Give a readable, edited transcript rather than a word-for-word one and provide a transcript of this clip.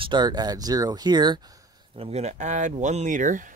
Start at 0 here, and I'm going to add 1 liter.